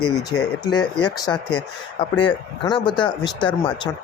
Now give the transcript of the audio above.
દેવી છે. એટલે એક સાથે આપણે ઘણા બધા વિસ્તારમાં છંટકાવ.